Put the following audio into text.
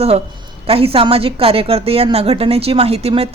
काही सामाजिक कार्यकर्ते यांना घटनेची माहिती मिळताच.